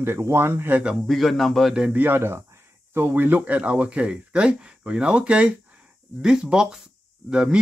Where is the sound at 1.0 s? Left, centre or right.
Centre.